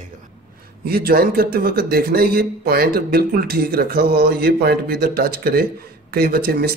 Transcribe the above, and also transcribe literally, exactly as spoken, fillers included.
ये ज्वाइन करते वक्त देखना है ये पॉइंट बिल्कुल ठीक रखा हुआ हो, ये पॉइंट भी इधर टच करे। कई बच्चे मिस।